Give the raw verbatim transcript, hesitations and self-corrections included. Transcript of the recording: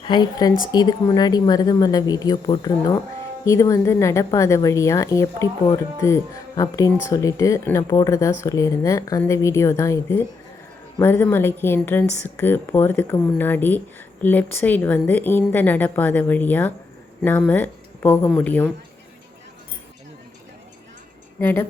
Hi friends, இதுக்கு முன்னாடி Marudhamalai video போட்டிருந்தோம். இது வந்து நடப்பாதை வழியாக எப்படி போகிறது அப்படின்னு சொல்லிட்டு நான் போடுறதா சொல்லியிருந்தேன். அந்த வீடியோ தான் இது. மருதமலைக்கு என்ட்ரன்ஸுக்கு போகிறதுக்கு முன்னாடி லெஃப்ட் சைடு வந்து இந்த நடப்பாதை வழியாக நாம் போக முடியும். நட.